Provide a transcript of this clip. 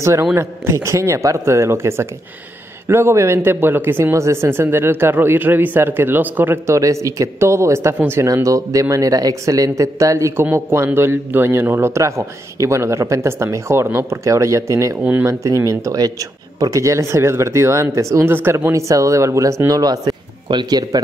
Eso era una pequeña parte de lo que saqué. Luego obviamente pues lo que hicimos es encender el carro y revisar que los correctores y que todo está funcionando de manera excelente, tal y como cuando el dueño nos lo trajo. Y bueno, de repente hasta mejor, ¿no? Porque ahora ya tiene un mantenimiento hecho. Porque ya les había advertido antes, un descarbonizado de válvulas no lo hace cualquier persona.